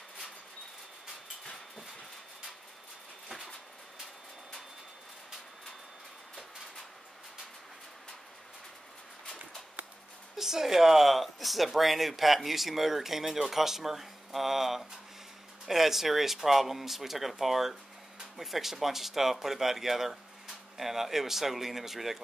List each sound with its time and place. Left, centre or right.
9.2 s walk: left
10.3 s speech: centre